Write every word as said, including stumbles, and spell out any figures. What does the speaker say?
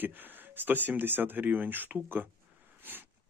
сто сімдесят гривень штука.